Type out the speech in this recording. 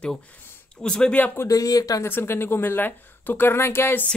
हो। उसमें भी आपको डेली एक ट्रांजैक्शन करने को मिल रहा है। तो करना क्या है,